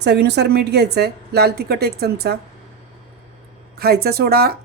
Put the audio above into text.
चवीनुसार मीठ घ्यायचं आहे, लाल तिखट 1 चमचा, खायचा सोडा.